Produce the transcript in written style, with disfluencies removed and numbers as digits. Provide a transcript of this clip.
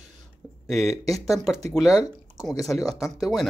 Esta en particular como que salió bastante buena.